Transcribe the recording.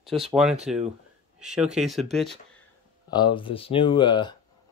Just wanted to showcase a bit of this new